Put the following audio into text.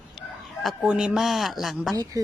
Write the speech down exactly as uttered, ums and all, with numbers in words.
อโกเนมาหลังบ้านนี่คือ